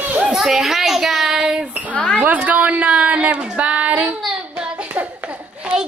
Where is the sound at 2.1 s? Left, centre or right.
Right.